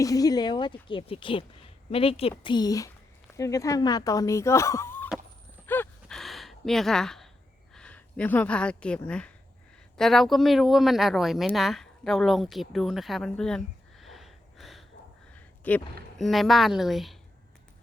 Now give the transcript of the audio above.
ที่แล้วว่าจะเก็บจะเก็บ ไม่ได้เก็บทีจนกระทั่งมาตอนนี้ก็ เนี่ยค่ะ เดี๋ยวมาพาเก็บนะ แต่เราก็ไม่รู้ว่ามันอร่อยไหมนะ เราลองเก็บดูนะคะเพื่อนๆ เก็บในบ้านเลย